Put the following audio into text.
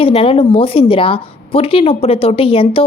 నెలలు మోసిందిరా. పురిటి నొప్పులతోటి ఎంతో.